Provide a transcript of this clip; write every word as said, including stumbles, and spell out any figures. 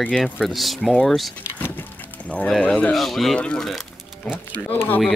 Again for the s'mores and all that other shit. We